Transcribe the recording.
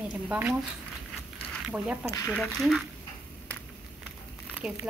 Miren, voy a partir aquí, que es la